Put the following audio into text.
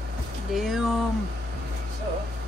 Damn. So.